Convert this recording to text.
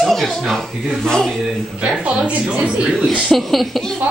Don't get, no, he gives mommy a better chance. Careful, don't get He's going dizzy. really slowly.